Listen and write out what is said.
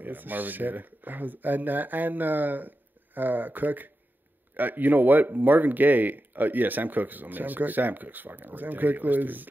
Yeah, Marvin Gaye. And Cooke. You know what? Marvin Gaye. Yeah, Sam Cooke is amazing. Sam Cooke's fucking ridiculous. Sam Cooke was.